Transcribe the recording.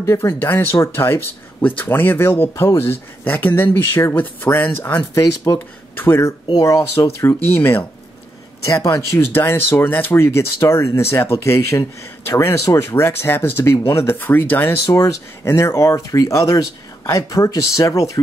Different dinosaur types with 20 available poses that can then be shared with friends on Facebook, Twitter, or also through email. Tap on Choose Dinosaur, and that's where you get started in this application. Tyrannosaurus Rex happens to be one of the free dinosaurs, and there are three others. I've purchased several through